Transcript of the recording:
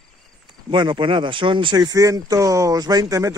Bueno, pues nada, son 620 metros.